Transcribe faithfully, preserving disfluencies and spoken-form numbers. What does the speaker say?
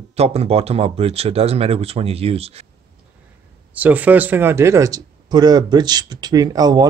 Top and bottom are bridge, so it doesn't matter which one you use. So first thing I did, I put a bridge between L one.